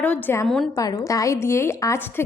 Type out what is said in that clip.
যেমন পারো তাই দিয়েই আজ থেকে।